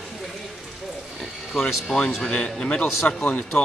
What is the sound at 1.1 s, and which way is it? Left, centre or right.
Speech, centre.